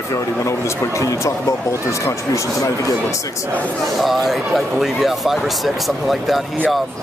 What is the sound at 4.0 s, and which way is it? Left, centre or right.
Speech, centre.